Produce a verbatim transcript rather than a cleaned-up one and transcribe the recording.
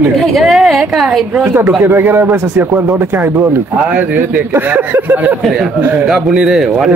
Eh, eka hydraulic. Peter, ndũkĩnengere mbeca ciakwa thondeke hydraulic. Ah, kambuni rĩ.